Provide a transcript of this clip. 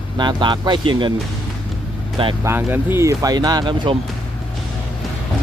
หน้าตาใกล้เคียงกัน แตกต่างกันที่ไฟหน้าครับผู้ชม